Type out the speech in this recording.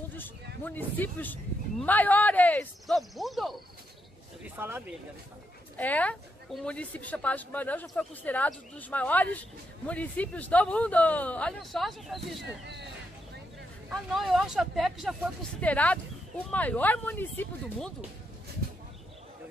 Um dos municípios maiores do mundo. Eu vi falar mesmo, já vi falar. É, o município de Chapada dos Guimarães já foi considerado um dos maiores municípios do mundo. Olha só, São Francisco. Ah, não, eu acho até que já foi considerado o maior município do mundo.